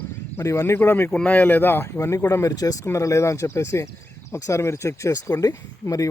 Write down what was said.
మరి ఇవన్నీ కూడా మీకు ఉన్నాయా లేదా, ఇవన్నీ కూడా మీరు చేసుకున్నారా లేదా అని చెప్పేసి ఒకసారి మీరు చెక్ చేసుకోండి. మరి.